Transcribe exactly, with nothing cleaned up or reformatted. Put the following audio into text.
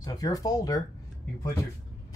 So if you're a folder, you put your